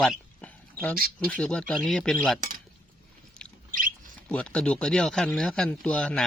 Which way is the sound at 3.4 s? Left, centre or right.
Centre.